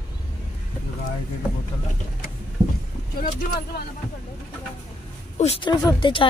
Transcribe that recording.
चलो अब भी। उस तरफ अपने।